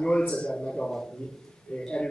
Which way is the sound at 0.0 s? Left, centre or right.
Left.